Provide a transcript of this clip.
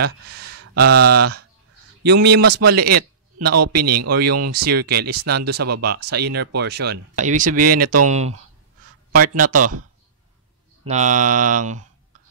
Yung may mas maliit na opening or yung circle is nando sa baba, sa inner portion. Ibig sabihin, itong part na to ng